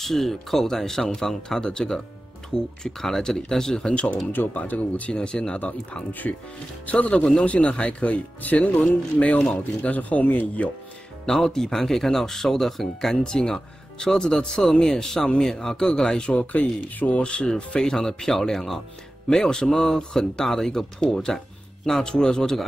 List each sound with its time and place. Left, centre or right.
0.0 s speech: centre
3.9 s speech: left
4.3 s speech: left
5.1 s speech: centre
6.2 s speech: left
11.2 s speech: centre